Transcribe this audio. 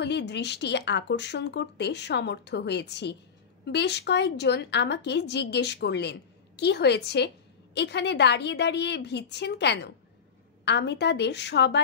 দৃষ্টি আকর্ষণ করতে সমর্থ হয়েছি। বেশ কয়েকজন আমাকে জিজ্ঞেস করলেন, কি হয়েছে, এখানে দাঁড়িয়ে দাঁড়িয়ে ভিজছেন কেন? আমি তাদের সবাই।